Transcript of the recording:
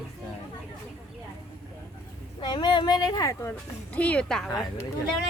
ใช่ ไหนแม่ไม่ได้ถ่ายตัวที่อยู่ตากไว้ ถ่ายไว้ไม่ใช่ ดูแล้ว